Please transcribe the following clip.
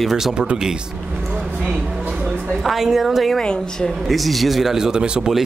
Versão português. Ainda não tenho em mente. Esses dias viralizou também seu boletim.